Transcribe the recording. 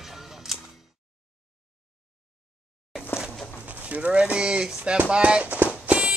Shooter ready, stand by.